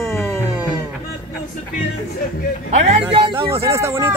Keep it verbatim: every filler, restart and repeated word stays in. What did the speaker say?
A ver, Andamos en esta bonita.